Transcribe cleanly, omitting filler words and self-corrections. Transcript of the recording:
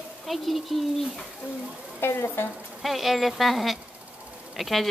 Hi, kitty kitty. Elephant. Hi, elephant. Can I